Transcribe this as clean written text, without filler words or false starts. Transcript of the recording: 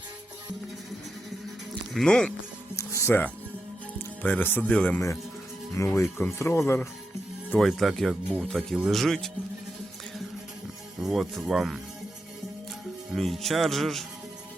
Ну, все. Пересадили ми новий контролер. Той так як був, так і лежить. Вот вам мій чарджер.